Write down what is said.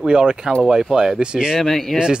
We are a Callaway player. This is Yeah, mate, yeah. This is